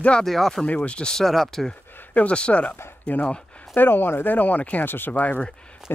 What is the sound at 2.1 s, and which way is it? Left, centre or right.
Speech, left.